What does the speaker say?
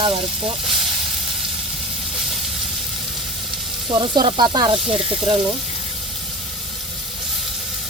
வறுப்போம். சொர சொரப்பாக தான் அரைச்சி எடுத்துக்கிறணும்.